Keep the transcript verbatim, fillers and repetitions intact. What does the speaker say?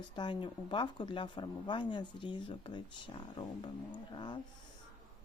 Останню убавку для формування зрізу плеча робимо. Раз.